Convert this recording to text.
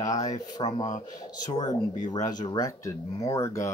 Die from a sword and be resurrected. Morga